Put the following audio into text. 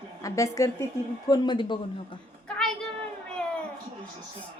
अभ्यास करते ती फोनमध्ये बघून, हो का? काय ग मम्मी?